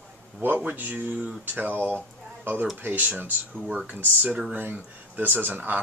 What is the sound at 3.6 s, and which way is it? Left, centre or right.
Speech, right.